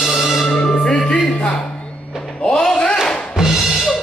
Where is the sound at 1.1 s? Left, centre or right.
Left.